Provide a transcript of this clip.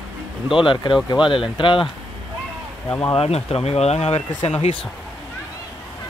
$1 creo que vale la entrada. Vamos a ver nuestro amigo Dan a ver qué se nos hizo.